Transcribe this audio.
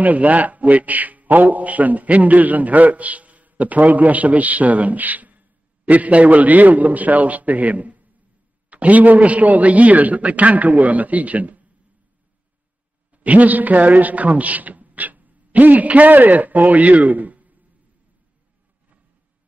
Of that which halts and hinders and hurts the progress of his servants, if they will yield themselves to him. He will restore the years that the cankerworm hath eaten. His care is constant. He careth for you.